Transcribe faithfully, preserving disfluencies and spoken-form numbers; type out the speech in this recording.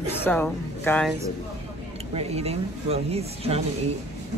So, guys, we're eating. Well, he's trying to eat.